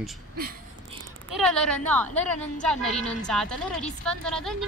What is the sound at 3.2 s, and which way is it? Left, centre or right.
A woman's voice, centre.